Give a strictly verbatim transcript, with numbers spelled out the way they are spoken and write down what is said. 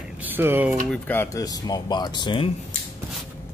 So we've got this small box in.